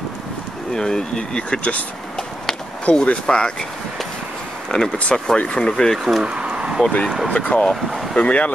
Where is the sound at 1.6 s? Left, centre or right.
Left.